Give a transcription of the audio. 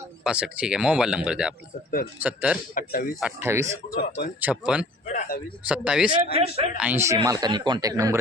65. ठीक आहे. Mobile number द्या आपला. 70. 70. 28. 28. 56. 56. 27. 27. 80. मालकांनी कॉन्टॅक्ट नंबर.